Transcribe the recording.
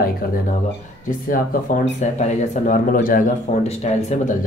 कर देना होगा, जिससे आपका फ़ॉन्ट है पहले जैसा नॉर्मल हो जाएगा, फ़ॉन्ट स्टाइल से बदल जाएगा।